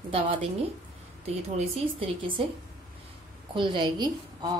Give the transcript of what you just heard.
दबा देंगे तो ये थोड़ी सी इस तरीके से खुल जाएगी।